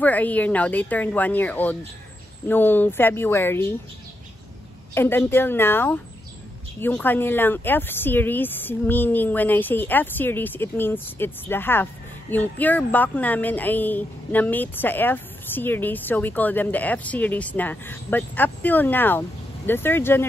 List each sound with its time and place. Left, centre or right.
0.0 s speech: centre
4.9 s speech: centre